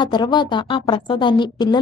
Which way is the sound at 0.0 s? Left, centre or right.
Centre.